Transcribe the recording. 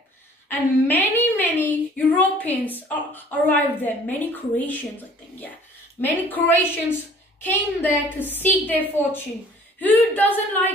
And many, many Europeans arrived there. Many Croatians, I think, yeah. Many Croatians came there to seek their fortune. Who doesn't like